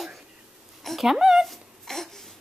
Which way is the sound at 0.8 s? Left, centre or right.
Centre.